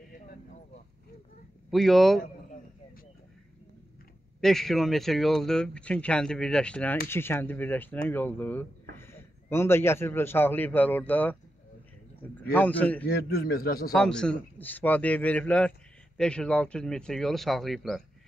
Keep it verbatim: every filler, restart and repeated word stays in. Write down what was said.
Bu yol beş kilometr yoldur. Bütün kəndi birləşdirən, iki kəndi birləşdirən yoldur. Bunu da gətiriblər, saxlayıblar orada. Hamısını, yeddi yüz metrəsini hamısını istifadəyə veriblər. beş yüz altı yüz metr yolu saxlayıblar.